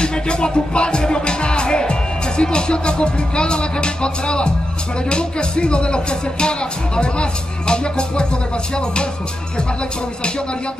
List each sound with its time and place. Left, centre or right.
0.0 s music: left
5.1 s speech: left